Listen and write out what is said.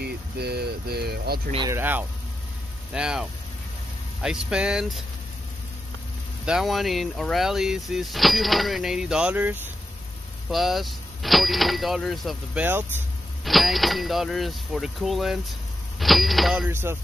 The alternator out. Now, I spent that one in O'Reilly's is $280 plus $48 of the belt, $19 for the coolant, $80 of